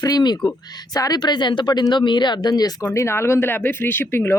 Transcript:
Free మీకు. Sari price ఎంత పడిందో మీరే అర్థం చేసుకోండి. 450 ఫ్రీ షిప్పింగ్లో.